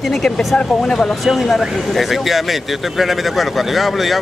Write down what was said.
Tiene que empezar con una evaluación y una reestructuración. Efectivamente, yo estoy plenamente de acuerdo. Cuando yo hablo, digamos,